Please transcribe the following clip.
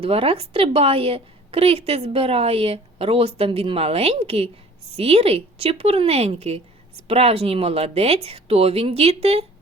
Дворах стрибає, крихти збирає. Ростом він маленький, сірий чи пурненький. Справжній молодець, хто він, діти?